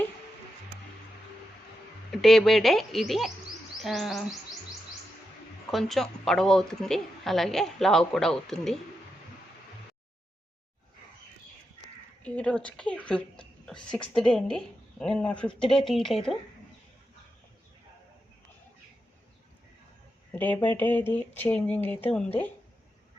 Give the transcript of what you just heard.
Day by day ఇది కొంచెం పొడవు అవుతుంది, అలాగే లావు కూడా అవుతుంది. ఈ రోజుకి సిక్స్త్ డే అండి. నిన్న ఫిఫ్త్ డే తీయలేదు. Day by day ఇది చేంజింగ్ అయితే ఉంది.